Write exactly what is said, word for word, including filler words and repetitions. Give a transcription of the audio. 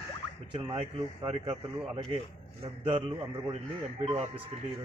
వచ్చిన నాయకులు, కార్యకర్తలు, అలాగే లబ్ధిదారులు అందరూ కూడా వెళ్ళి ఎంపీడీ ఆఫీస్కి వెళ్ళి.